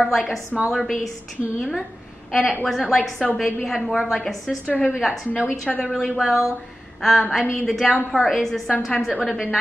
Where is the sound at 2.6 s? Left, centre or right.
Centre.